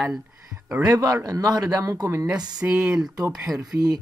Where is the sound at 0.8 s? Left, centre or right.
Right.